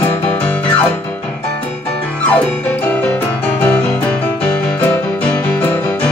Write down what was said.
(no speech)